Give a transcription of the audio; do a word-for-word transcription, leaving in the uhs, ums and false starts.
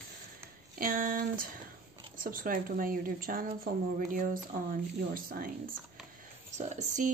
And subscribe to my YouTube channel for more videos on your signs. So see.